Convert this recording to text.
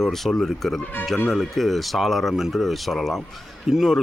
ஒரு சொல் இருக்கிறது. ஜன்னலுக்கு சாளரம் என்று சொல்லலாம். இன்னொரு